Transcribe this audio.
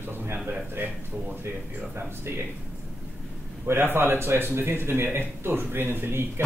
Vad som händer efter 1, 2, 3, 4, 5 steg. Och i det här fallet så eftersom det finns lite mer ettor så blir det inte lika.